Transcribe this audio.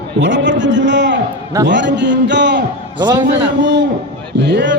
వనపర్తి జిల్లా వారికి ఇంకా సమయము 7.